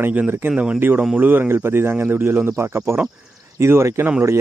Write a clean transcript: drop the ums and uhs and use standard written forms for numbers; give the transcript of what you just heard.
வந்திருக்கு. இந்த வண்டியோட முழு விவரங்கள் பற்றி தாங்க இந்த வீடியோவில் வந்து பார்க்க போகிறோம். இது வரைக்கும் நம்மளுடைய